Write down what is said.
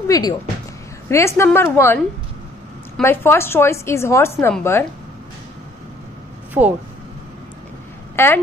Video. Race number 1, my first choice is horse number 4 and